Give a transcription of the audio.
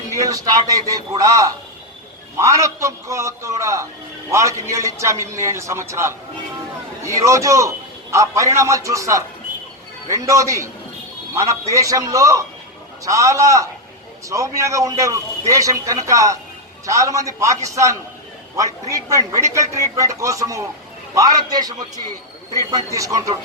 నీళ్లు స్టార్ట్ అయితే కూడా మానవత్వం కూడా వాళ్ళకి నీళ్లు ఇచ్చాము ఇన్ని ఏళ్ళు సంవత్సరాలు. ఈరోజు ఆ పరిణామాలు చూస్తారు. రెండోది, మన దేశంలో చాలా సౌమ్యంగా ఉండే దేశం కనుక చాలామంది పాకిస్తాన్ వాళ్ళ treatment, medical treatment కోసము భారతదేశం వచ్చి ట్రీట్మెంట్ తీసుకుంటుంటారు.